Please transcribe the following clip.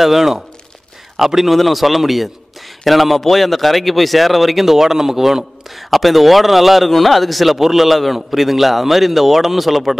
வேணும் அப்படின்னு வந்து நம்ம சொல்ல முடியாது. ஏன்னா நம்ம போய் அந்த கரைக்கு போய் சேர்ற வரைக்கும் இந்த ஓடம் நமக்கு வேணும். அப்போ இந்த ஓடம் நல்லா இருக்கணும்னா அதுக்கு சில பொருளெல்லாம் வேணும், புரியுதுங்களா? அது மாதிரி இந்த ஓடம்னு சொல்லப்படுற.